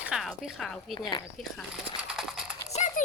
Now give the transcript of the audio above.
ขาวพี่ขาวกินใหญ่พี่ขาว